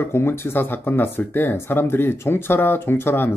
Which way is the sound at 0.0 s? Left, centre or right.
Left.